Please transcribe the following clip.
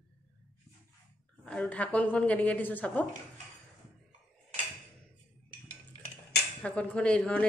আৰু ঢাকনখন কেনেকৈ দিছোঁ চাব, ঢাকনখন এই ধৰণে।